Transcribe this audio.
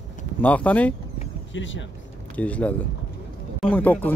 Narxdani? Kelishamiz. Kelishiladi. 1900.